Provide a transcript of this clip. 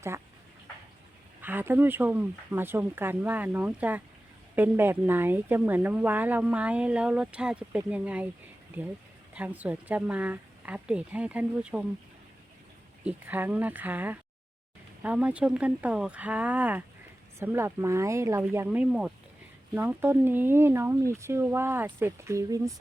จะ พาท่านผู้ชมมาชมกันว่าน้องจะเป็นแบบไหนจะเหมือนน้ำว้าเราไหมแล้วรสชาติจะเป็นยังไง เดี๋ยวทางสวนจะมาอัปเดตให้ท่านผู้ชม อีกครั้งนะคะ เรามาชมกันต่อค่ะสำหรับไม้เรายังไม่หมด น้องต้นนี้น้องมีชื่อว่าเศรษฐีวิน